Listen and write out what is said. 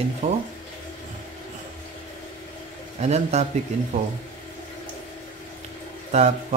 Info, and then Tabix info. Tab.